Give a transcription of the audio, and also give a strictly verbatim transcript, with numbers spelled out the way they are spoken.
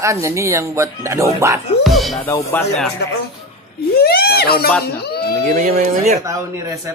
Ini yang buat Nggak ada obat. Nggak ada obatnya. Nggak ada obatnya. Minggir, minggir, minggir, minggir. Saya tahu nih resep.